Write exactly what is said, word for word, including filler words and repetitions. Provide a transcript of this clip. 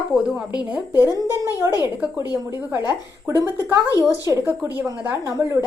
போதும் அப்படின்னு பெருந்தன்மையோட எடுக்கக்கூடிய முடிவுகளை குடும்பத்துக்காக யோசிச்சு எடுக்கக்கூடியவங்க தான் நம்மளோட.